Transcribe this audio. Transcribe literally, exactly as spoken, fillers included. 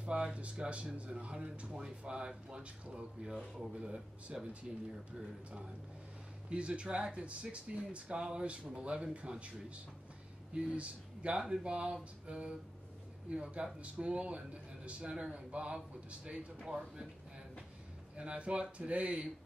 Five discussions and a hundred twenty-five lunch colloquia over the seventeen-year period of time. He's attracted sixteen scholars from eleven countries. He's gotten involved, uh, you know, gotten the school and, and the center involved with the State Department, and, and I thought today